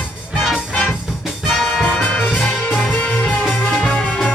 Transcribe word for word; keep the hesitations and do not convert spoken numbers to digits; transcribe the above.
(no speech)